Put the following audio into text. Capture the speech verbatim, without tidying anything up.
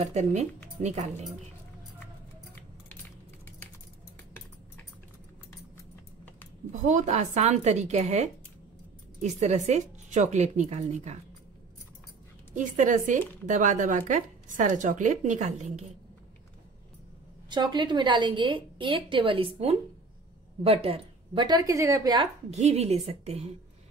बर्तन में निकाल लेंगे। बहुत आसान तरीका है इस तरह से चॉकलेट निकालने का। इस तरह से दबा दबा कर सारा चॉकलेट निकाल लेंगे। चॉकलेट में डालेंगे एक table spoon butter. Butter की जगह पे आप घी भी ले सकते हैं।